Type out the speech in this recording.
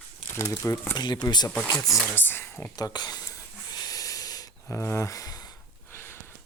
Приліпився пакет зараз. Отак.